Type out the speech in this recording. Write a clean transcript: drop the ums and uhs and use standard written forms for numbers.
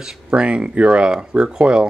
Spring, your rear coil.